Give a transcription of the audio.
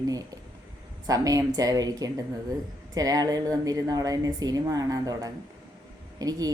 സമയം ചിലവഴിക്കേണ്ടുന്നത്. ചില ആളുകൾ വന്നിരുന്ന് അവിടെ തന്നെ സിനിമ കാണാൻ തുടങ്ങും. എനിക്ക്.